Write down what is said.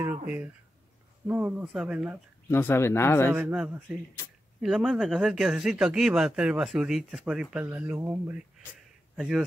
Que no sabe nada. No sabe nada. No sabe nada, sí. Y la mandan a hacer quehacercito aquí, va a traer basuritas para ir para la lumbre. Ayuda.